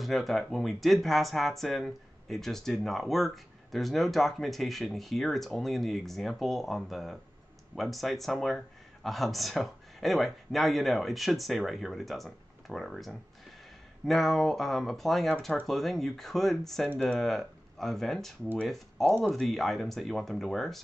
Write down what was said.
To note that when we did pass hats in, it just did not work. There's no documentation here. It's only in the example on the website somewhere. So anyway, now you know. It should say right here, but it doesn't for whatever reason. Now, applying avatar clothing, you could send a event with all of the items that you want them to wear.